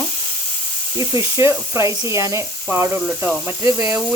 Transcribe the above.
ഈ fish fry ചെയ്യാൻ പാടുള്ളൂ കേട്ടോ. മറ്റേ വേവൂല.